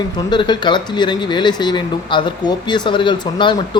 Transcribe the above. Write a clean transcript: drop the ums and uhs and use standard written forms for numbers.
தொண்டர்கள் களத்தில் இறங்கி வேலை செய்ய வேண்டும். அதற்கு ஓபிஎஸ் அவர்கள் சொன்னால் மட்டும்.